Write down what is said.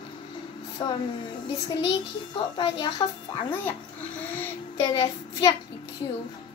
For vi skal lige kigge på, hvad jeg har fanget her. Den er virkelig cute.